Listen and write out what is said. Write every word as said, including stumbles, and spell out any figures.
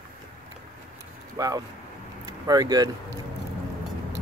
Wow, very good.